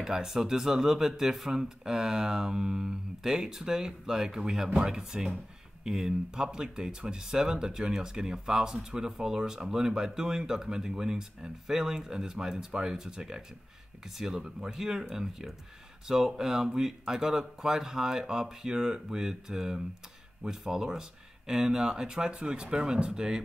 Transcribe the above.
Guys, so this is a little bit different day today. Like we have marketing in public, day 27, the journey of getting 1,000 Twitter followers. I'm learning by doing, documenting winnings and failings, and this might inspire you to take action. You can see a little bit more here and here. So I got a quite high up here with followers, and I tried to experiment today.